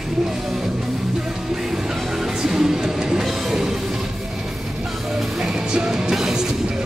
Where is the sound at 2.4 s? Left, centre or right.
Centre.